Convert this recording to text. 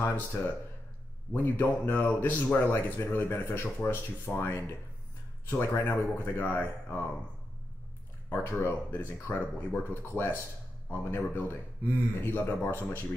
Times to when you don't know, this is where like it's been really beneficial for us to find. So like right now we work with a guy, Arturo, that is incredible. He worked with Quest on when they were building, and he loved our bar so much he